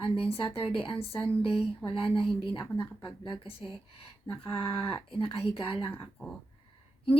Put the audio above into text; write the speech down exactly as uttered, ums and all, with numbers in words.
And then Saturday and Sunday, wala na, hindi na ako nakapag-vlog kasi naka, nakahiga lang ako. Hindi.